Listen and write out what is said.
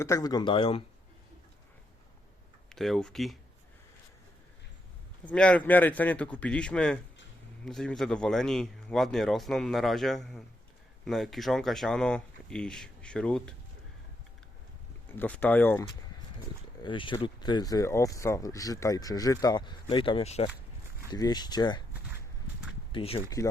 Tak wyglądają te jałówki. W miarę cenie to kupiliśmy. Jesteśmy zadowoleni. Ładnie rosną na razie. Kiszonka, siano i śród. Dostają śród z owsa, żyta i pszenżyta. No i tam jeszcze 250 kg.